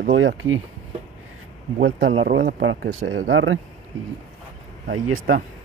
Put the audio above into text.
Doy aquí vuelta a la rueda para que se agarre y ahí está.